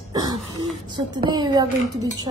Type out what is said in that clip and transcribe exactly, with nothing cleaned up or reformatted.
So today we are going to be trying.